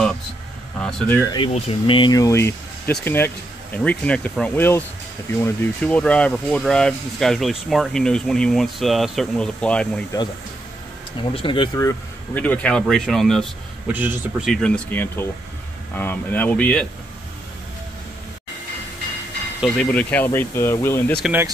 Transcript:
Hubs. So they're able to manually disconnect and reconnect the front wheels. If you want to do two-wheel drive or four-wheel drive, this guy's really smart. He knows when he wants certain wheels applied and when he doesn't. And we're just going to go through, we're going to do a calibration on this, which is just a procedure in the scan tool, and that will be it. So I was able to calibrate the wheel end disconnects.